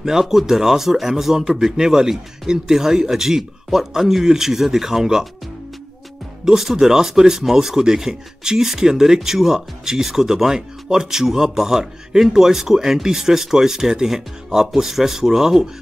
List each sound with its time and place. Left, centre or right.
0.0 s a man's voice: centre
6.4 s speech: centre